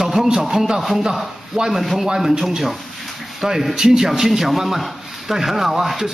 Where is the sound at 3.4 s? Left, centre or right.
Centre.